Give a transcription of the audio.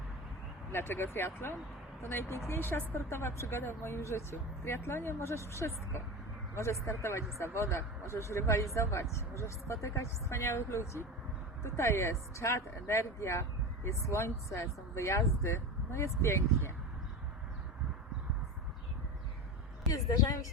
Dlaczego triatlon? To najpiękniejsza sportowa przygoda w moim życiu. W triatlonie możesz wszystko. Możesz startować w zawodach, możesz rywalizować, możesz spotykać wspaniałych ludzi. Tutaj jest czad, energia, jest słońce, są wyjazdy, no jest pięknie. Zdarzają się